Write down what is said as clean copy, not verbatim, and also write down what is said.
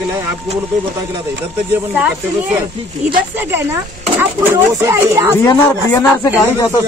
आपको बोलो तो बता के लाता इधर तक ये अपन इधर से गए ना, आपको रोड से आइए। बीएनआर से गाड़ी जाता।